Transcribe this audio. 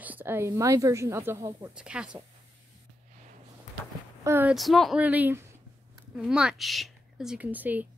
My version of the Hogwarts Castle. It's not really much, as you can see.